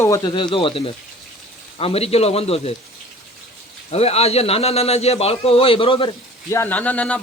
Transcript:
છે, જોવો તમે, આ મરી ગયેલો વંદો છે. હવે આ જે નાના નાના જે બાળકો હોય, બરોબર, જે આ નાના નાના.